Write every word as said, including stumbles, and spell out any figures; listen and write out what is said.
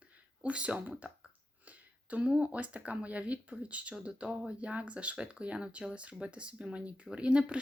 У всьому так. Тому ось така моя відповідь щодо того, як зашвидко я навчилась робити собі манікюр. І не.